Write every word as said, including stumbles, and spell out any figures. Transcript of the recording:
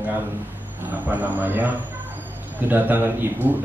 Dengan apa namanya kedatangan Ibu.